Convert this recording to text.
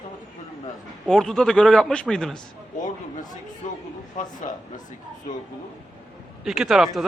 Matematik bölümü mezunu. Ordu'da da görev yapmış mıydınız? Ordu Meslek Yüksek Okulu, Fatsa Meslek Yüksek Okulu. İki tarafta da.